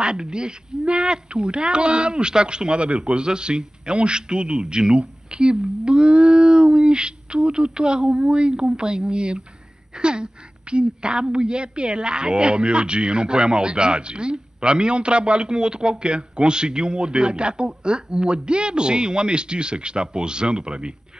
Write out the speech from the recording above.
Quadro desse natural. Claro, está acostumado a ver coisas assim. É um estudo de nu. Que bom estudo tu arrumou, hein, companheiro? Pintar mulher pelada. Oh, Miudinho, não põe a maldade. Para mim é um trabalho como outro qualquer. Consegui um modelo. Tá com modelo? Sim, uma mestiça que está posando para mim.